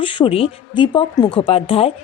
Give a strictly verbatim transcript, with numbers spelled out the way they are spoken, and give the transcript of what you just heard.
Suri Dipak Mukhopadhyay.